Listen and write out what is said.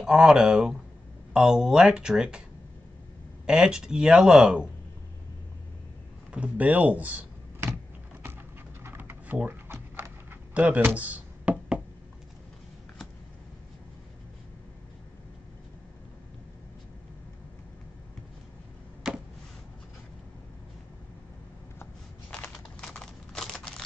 Auto, electric, etched yellow for the Bills. For the Bills.